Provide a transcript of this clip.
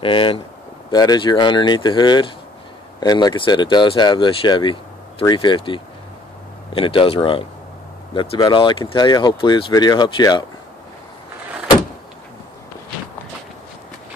And that is your underneath the hood. And like I said, it does have the Chevy 350, and it does run. That's about all I can tell you. Hopefully this video helps you out.